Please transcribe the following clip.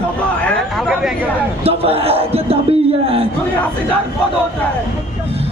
দফা এক, দাবি এক। হাসিনার পদত্যাগ।